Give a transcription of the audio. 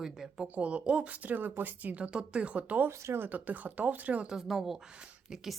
Йде по колу обстріли постійно, то тихо, то обстріли, то тихо, то обстріли, то знову якісь.